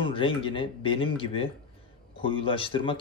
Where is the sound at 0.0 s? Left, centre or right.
Centre.